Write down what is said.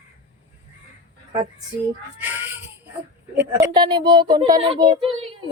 খাচ্ছি। কোনটা নেব, কোনটা নেব?